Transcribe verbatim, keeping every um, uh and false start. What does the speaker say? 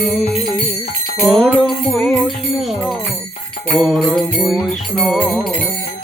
পরম বৈষ্ণব, পরম বৈষ্ণব।